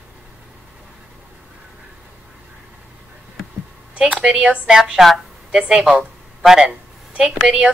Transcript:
Take video snapshot. Disabled. Button. Take video.